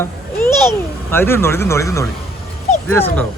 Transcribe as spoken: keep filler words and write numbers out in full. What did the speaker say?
ആ, ഇത് തിന്നോളി, ഇത് തിന്നോളി, ഇത് തിന്നോളി, ഇത് രസമുണ്ടാവും.